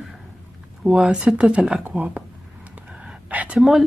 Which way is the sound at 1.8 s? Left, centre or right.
Right.